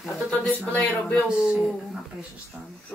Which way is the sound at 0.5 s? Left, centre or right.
Left.